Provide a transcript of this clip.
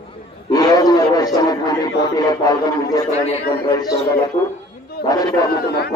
ఈ రోజు నిర్వహిస్తున్నటువంటి పోటీలో పాల్గొని విజేతలైనటువంటి రైతు సోదరులకు మొదటి బహుమతి.